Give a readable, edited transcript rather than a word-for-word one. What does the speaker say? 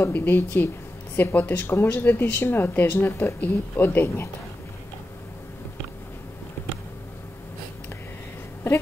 Бидејќи се потешко може да дишиме, отежнато и одењето.